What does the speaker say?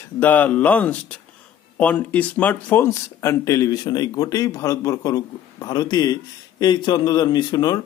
The launched on smartphones and television. এই গোটেই ভাৰতবৰ্ষৰ ভাৰতীয় এই চন্দ্ৰযান মিছনৰ।